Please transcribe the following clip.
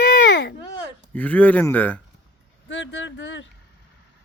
Dur. Yürüyor elinde. Dur dur dur.